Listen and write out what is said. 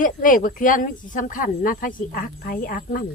เลขบักเขือมันสิสำคัญนะไผสิอักไผอักมัน